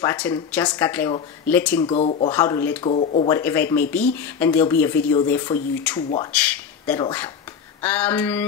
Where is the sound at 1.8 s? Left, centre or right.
Centre.